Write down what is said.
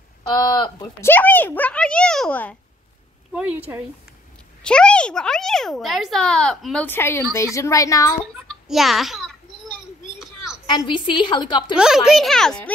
Boyfriend. Cherry, where are you? Where are you, Cherry? Cherry, where are you? There's a military invasion right now. Yeah. And we see helicopters Blue and green house.